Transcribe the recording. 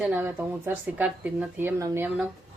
છે ને હવે તો હું જર્સી કાઢતી જ નથી, એમનેમ ને એમનેમ.